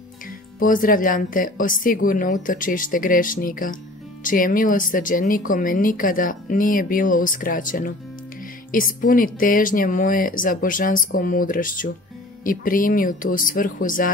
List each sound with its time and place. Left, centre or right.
0.6 s speech: left